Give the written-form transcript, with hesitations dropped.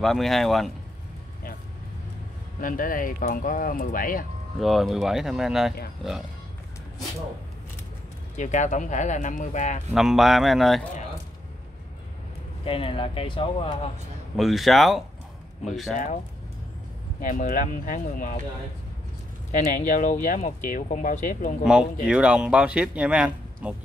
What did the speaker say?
32 hoành. Dạ. Lên tới đây còn có 17 à. Rồi 17 thôi mấy anh ơi. Dạ. Rồi. Chiều cao tổng thể là 53. 53 mấy anh ơi. Dạ. Cây này là cây số 16. 16. Ngày 15 tháng 11. Cây này giao lưu giá 1 triệu con bao ship luôn. 1 triệu đồng bao ship nha mấy anh. 1.